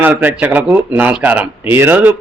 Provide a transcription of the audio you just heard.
ప్రేక్షకులకు నమస్కారం. ఈరోజు